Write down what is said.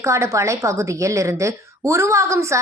காடு மலைப்பகுதியில் இருந்து உருவாகும்.